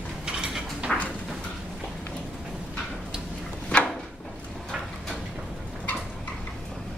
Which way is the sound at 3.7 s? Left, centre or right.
Centre.